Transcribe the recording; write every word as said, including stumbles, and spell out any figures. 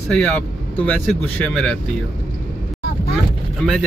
सही, आप तो वैसे गुस्से में रहती हो। मैं, मैं।